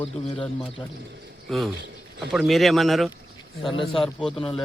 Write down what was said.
వద్దు మీరు అని మాట్లాడింది. అప్పుడు మీరేమన్నారు? సర్లే సార్ పోతున్నాం.